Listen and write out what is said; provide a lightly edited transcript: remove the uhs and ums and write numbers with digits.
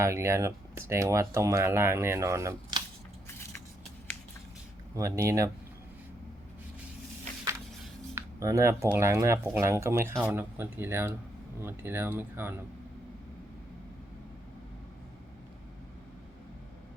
อีกแล้วนะแสดงว่าต้องมาล่างแน่นอนนะ วันนี้นะ มาหน้าปกหลังหน้าปกหลังก็ไม่เข้านะวันที่แล้วนะวันที่แล้วไม่เข้านะ